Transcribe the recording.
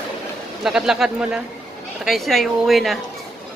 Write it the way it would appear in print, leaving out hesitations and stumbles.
Lakad-lakad mo na. At kaya siya uuwi na.